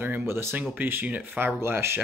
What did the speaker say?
With a single piece unit fiberglass shower.